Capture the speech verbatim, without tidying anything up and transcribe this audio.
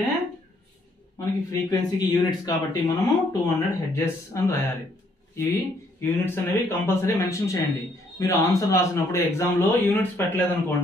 మనకి ఫ్రీక్వెన్సీకి యూనిట్స్ కాబట్టి మనము two hundred hertz అని రాయాలి. ఇవి యూనిట్స్ అనేవి కంపల్సరీ మెన్షన్ చేయండి. మీరు ఆన్సర్ రాసినప్పుడు ఎగ్జామ్లో యూనిట్స్ పెట్టలేదనుకోండి.